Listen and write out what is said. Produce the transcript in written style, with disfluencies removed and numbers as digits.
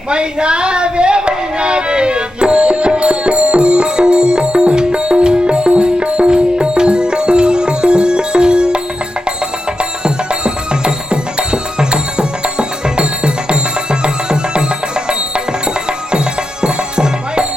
மைனாவே மைனாவே.